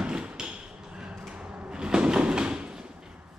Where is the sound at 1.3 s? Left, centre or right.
Right.